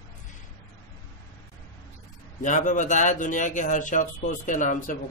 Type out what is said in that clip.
यहाँ पे बताया दुनिया के हर शख्स को उसके नाम से।